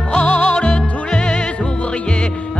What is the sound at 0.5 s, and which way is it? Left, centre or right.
Music, left.